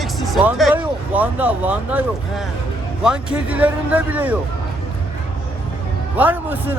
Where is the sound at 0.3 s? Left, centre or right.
Centre.